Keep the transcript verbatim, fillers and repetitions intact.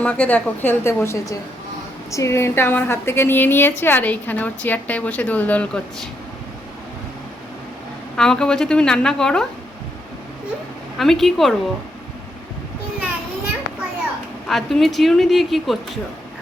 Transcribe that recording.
আমাকে দেখো খেলতে বসেছে, চিরুনিটা আমার হাত থেকে নিয়ে নিয়েছে, আর এইখানে ওর চেয়ারটায় বসে দোল দোল করছে। আমাকে বলছে তুমি রান্না করো, আমি কি করব? আর তুমি চিরুনি দিয়ে কি করছো?